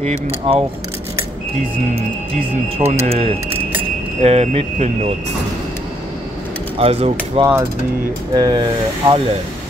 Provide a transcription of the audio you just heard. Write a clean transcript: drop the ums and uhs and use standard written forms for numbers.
Eben auch diesen Tunnel mitbenutzen. Also quasi alle.